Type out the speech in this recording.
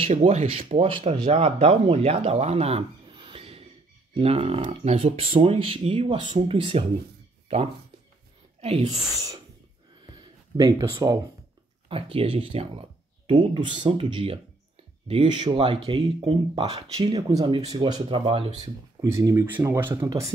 Chegou a resposta, já dá uma olhada lá nas opções e o assunto encerrou, tá? É isso. Bem, pessoal, aqui a gente tem aula todo santo dia. Deixa o like aí, compartilha com os amigos se gosta do trabalho, com os inimigos se não gosta tanto assim.